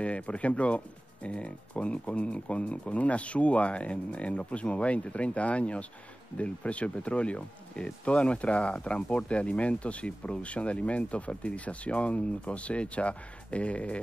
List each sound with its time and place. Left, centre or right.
0.0 s speech: left